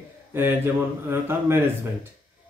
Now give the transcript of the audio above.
যেমন তার ম্যানেজমেন্ট।